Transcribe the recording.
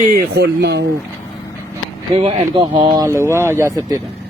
ที่คนเมา ไม่ว่าแอลกอฮอล์หรือว่ายาเสพติด